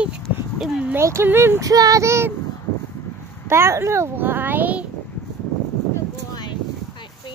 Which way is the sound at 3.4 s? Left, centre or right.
Right.